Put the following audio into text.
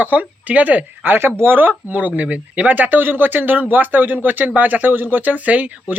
রকম, ঠিক আছে। আর একটা বড় মোরগ নেবেন। এবার যাতে ওজন করছেন, ধরুন বস্তায় ওজন করছেন বা যাতে ওজন করছেন, সেই ওজন।